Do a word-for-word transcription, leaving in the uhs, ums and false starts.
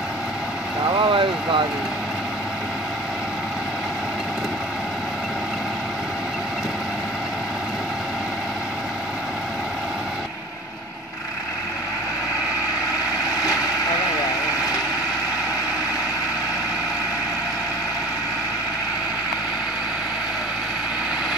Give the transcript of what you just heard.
शाबाश भाई उस्ताद जी।